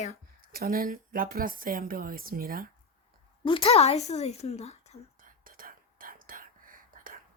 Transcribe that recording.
저는 라프라스에 한 표 가겠습니다. 물타입 알 수도 있습니다. 참. 타탄 탄탄 타탄.